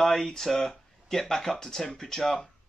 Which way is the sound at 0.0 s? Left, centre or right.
Centre.